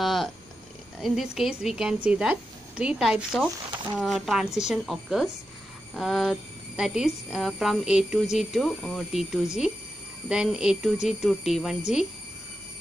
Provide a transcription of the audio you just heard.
In this case we can see that three types of transition occurs, that is from A2G to T2G, then A2G to T1G.